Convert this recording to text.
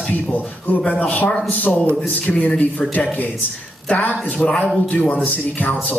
People who have been the heart and soul of this community for decades. That is what I will do on the city council.